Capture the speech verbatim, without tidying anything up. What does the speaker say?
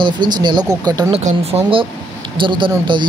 కదా ఫ్రెండ్స్, నెలకు ఒక్కటన్నా కన్ఫామ్గా జరుగుతూనే ఉంటుంది.